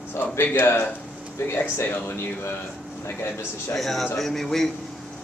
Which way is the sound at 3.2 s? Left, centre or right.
Left.